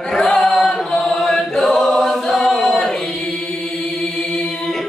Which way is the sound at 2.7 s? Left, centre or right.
Centre.